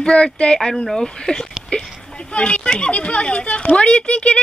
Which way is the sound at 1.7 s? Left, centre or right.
Left.